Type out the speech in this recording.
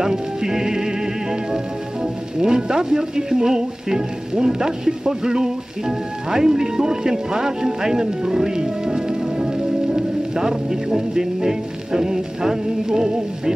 Ganz tief. Und da wird ich mutig und da schick vor Glut ich heimlich durch den Pagen einen Brief. Darf ich um den nächsten Tango bitten?